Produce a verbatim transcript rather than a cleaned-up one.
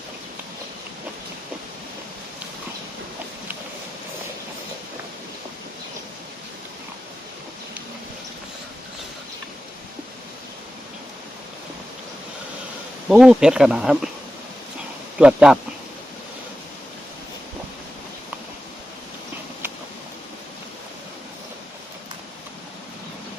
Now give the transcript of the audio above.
โอ้เผ็ดขนาดครับ จวดจัด